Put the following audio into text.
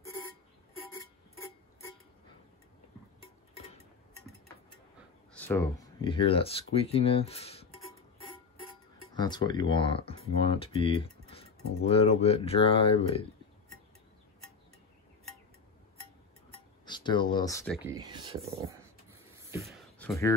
So you hear that squeakiness? That's what you want. You want it to be a little bit dry, but still a little sticky. So here